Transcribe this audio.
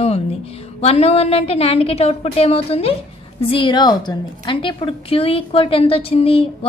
ఉంది. 1 1 అంటే NAND gate output ఏమవుతుంది? 0 అవుతుంది. అంటే ఇప్పుడు Q equal to ఎంత వచ్చింది?